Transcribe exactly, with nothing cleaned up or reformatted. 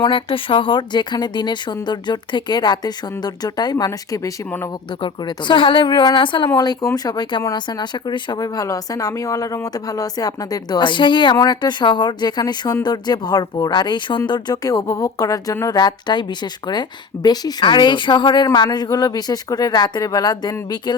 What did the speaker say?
এমন একটা শহর যেখানে দিনের সৌন্দর্য থেকে রাতের সৌন্দর্যটাই মানুষকে বেশি মনোমুগ্ধকর করে তোলে। So hello everyone, আসসালামু আলাইকুম। সবাই কেমন আছেন? আশা করি সবাই ভালো আছেন। আমিও আল্লাহর রহমতে ভালো আছি আপনাদের দোয়ায়। রাজশাহী এমন একটা শহর যেখানে সৌন্দর্যে ভরপুর, আর এই সৌন্দর্যকে উপভোগ করার জন্য রাতটাই বিশেষ করে বেশি। আর এই শহরের মানুষগুলো বিশেষ করে রাতের বেলা দেন বিকেল।